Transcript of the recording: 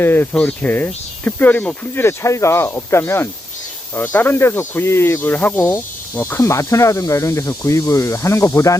이렇게 특별히 뭐 품질의 차이가 없다면 다른 데서 구입을 하고 뭐 큰 마트라든가 이런 데서 구입을 하는 것보다는.